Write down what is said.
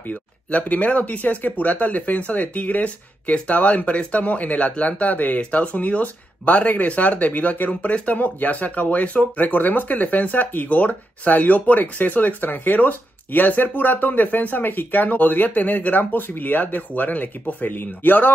La primera noticia es que Purata, el defensa de Tigres, que estaba en préstamo en el Atlanta de Estados Unidos, va a regresar debido a que era un préstamo, ya se acabó eso. Recordemos que el defensa Igor salió por exceso de extranjeros y al ser Purata un defensa mexicano, podría tener gran posibilidad de jugar en el equipo felino. Y ahora